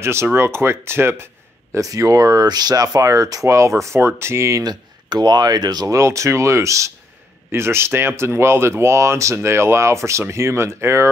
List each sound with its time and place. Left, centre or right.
0.0 s speech: right
4.6 s speech: right
5.9 s speech: right